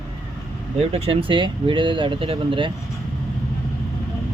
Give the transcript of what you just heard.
ದಯವಿಟ್ಟು ಕ್ಷಮಿಸಿ, ವಿಡಿಯೋದಲ್ಲಿ ಅಡೆತಡೆ ಬಂದರೆ.